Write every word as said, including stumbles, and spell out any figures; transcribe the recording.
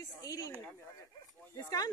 Eating this kind.